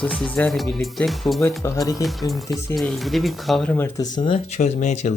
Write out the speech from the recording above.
Sizlerle birlikte kuvvet ve hareket ünitesi ile ilgili bir kavram haritasını çözmeye çalışacağız.